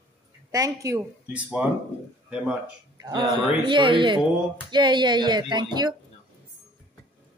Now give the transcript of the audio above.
Thank you. This one, how much? Three, three, four. Yeah, thank you.